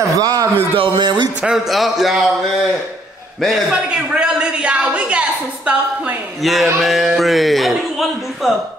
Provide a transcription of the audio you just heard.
Vlogmas though, man. We turned up, y'all, man. Man. It's gonna get real litty, y'all. We got some stuff planned. Yeah, man. What do you want to do for?